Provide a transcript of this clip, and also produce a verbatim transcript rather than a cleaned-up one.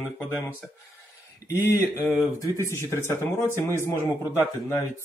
Не вкладемося. І е, в дві тисячі тридцятому році ми зможемо продати навіть.